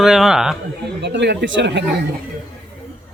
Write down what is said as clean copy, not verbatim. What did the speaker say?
ఏమన్నా? బట్టలు కట్టిస్తారు.